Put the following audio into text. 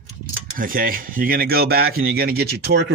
Okay, you're gonna go back and you're gonna get your torque.